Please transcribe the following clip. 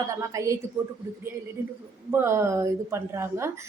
கையெழுத்து போட்டு கொடுக்குறியா இல்லைன்னு ரொம்ப இது பண்ணுறாங்க.